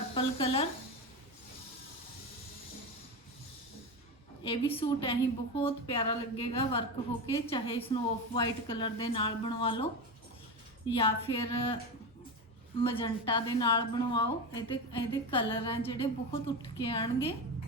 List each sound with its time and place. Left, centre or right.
0.1 s speech: centre
4.4 s a woman's voice: centre
10.9 s a woman's voice: centre
12.8 s a woman's voice: centre